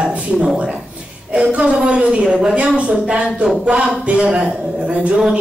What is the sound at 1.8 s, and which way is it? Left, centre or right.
A woman's voice, right.